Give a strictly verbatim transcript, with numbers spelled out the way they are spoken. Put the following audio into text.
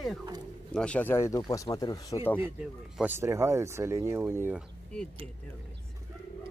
Ну, а сейчас я иду посмотрю, что там Іди дивись. Подстригаются или не у нее. Іди дивись.